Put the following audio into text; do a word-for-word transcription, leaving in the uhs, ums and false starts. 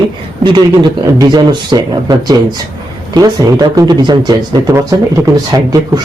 দুটোরই কিন্তু ডিজাইন হচ্ছে আপনার চেঞ্জ, ঠিক আছে? এটাও কিন্তু ডিজাইন চেঞ্জ, দেখতে পাচ্ছেন। এটা কিন্তু সাইড দিয়ে খুব।